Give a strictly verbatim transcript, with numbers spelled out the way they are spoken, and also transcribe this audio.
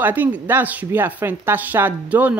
I think that should be her friend, Tasha Dono.